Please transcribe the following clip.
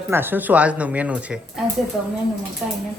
ના, શું શું આજનું મેનુ છે? આજે તો મેનુમાં કાંઈ નથી.